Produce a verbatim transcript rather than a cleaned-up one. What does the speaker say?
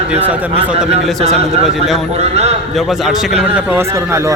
दिवसाचा मी स्वतः मी निलेश वसावे, नंदुरबार जिल्ह्याहून जवळपास आठशे किलोमीटरचा प्रवास करून आलो.